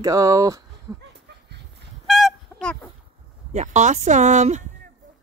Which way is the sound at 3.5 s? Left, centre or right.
Right.